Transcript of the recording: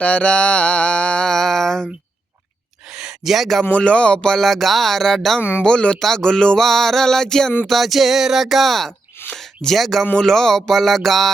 జగము లోపల గారడంబులు తగులు వారల చెంత చేరక, జగము లోపల.